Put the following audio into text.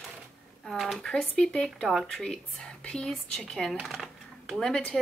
Crispy baked dog treats, peas chicken, limited.